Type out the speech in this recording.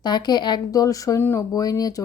তাকে একদল সৈন্য বয়ে নিয়ে।